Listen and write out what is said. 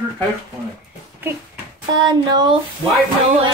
Tastes funny. No. Why? No.